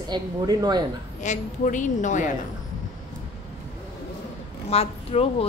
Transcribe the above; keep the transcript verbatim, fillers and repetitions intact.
এক ভরি নয় আনা। এক ভরি নয় আনা, মাত্র।